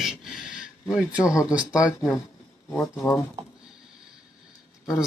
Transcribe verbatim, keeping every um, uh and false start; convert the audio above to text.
Ну і цього достатньо. От вам. Тепер.